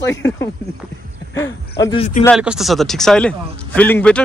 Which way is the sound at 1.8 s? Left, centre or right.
Centre.